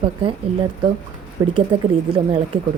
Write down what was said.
ഉപ്പൊക്കെ എല്ലായിടത്തും പിടിക്കത്തക്ക രീതിയിലൊന്ന് ഇളക്കി കൊടുക്കുക.